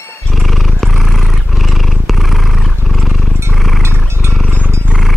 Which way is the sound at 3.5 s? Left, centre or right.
Centre.